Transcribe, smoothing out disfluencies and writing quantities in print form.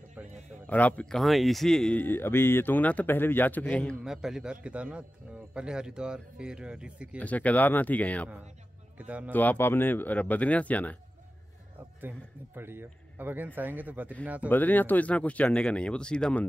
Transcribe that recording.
बढ़िया सब। और आप कहाँ इसी अभी ये तुंगनाथ तो पहले भी जा चुके हैं? मैं पहली बार केदारनाथ, पहले हरिद्वार फिर ऋषिकेश। अच्छा, केदारनाथ ही गए हैं आप? हाँ, केदारनाथ। तो आपने बद्रीनाथ जाना है? अब तो हिम्मत नहीं पड़ी है, अब अगेंस्ट आएंगे तो बद्रीनाथ। बद्रीनाथ तो इतना कुछ चढ़ने का नहीं है, वो तो सीधा मंदिर।